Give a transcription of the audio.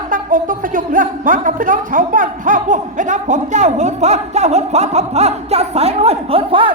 ตั้งอกต้องขยบเหลือมากับพี่น้องชาวบ้านท่าม่วงในนามของเจ้าเหินฟ้าเจ้าเหินฟ้าทำท่าจะแสงเลยเหินฟ้า